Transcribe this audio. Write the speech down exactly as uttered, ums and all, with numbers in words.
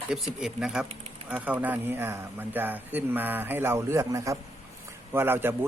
เอฟ สิบเอ็ด นะครับถ้าเข้าหน้านี้อ่ามันจะขึ้นมาให้เราเลือกนะครับ ว่าเราจะบูต